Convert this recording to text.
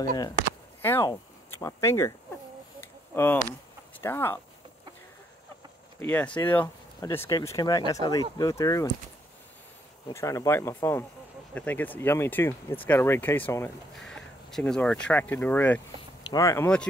Look at that. Ow! It's my finger. Stop. But yeah, see, I just escaped, just came back, and that's how they go through. And I'm trying to bite my phone. I think it's yummy too. It's got a red case on it. Chickens are attracted to red. All right, I'm gonna let you.